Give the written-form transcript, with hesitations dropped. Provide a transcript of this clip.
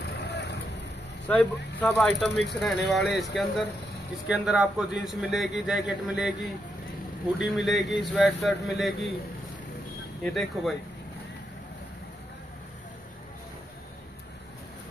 सब item mix रहने वाले हैं इसके अंदर। इसके अंदर आपको जीन्स मिलेगी, जैकेट मिलेगी, हुडी मिलेगी, स्वेट शर्ट मिलेगी। ये देखो भाई।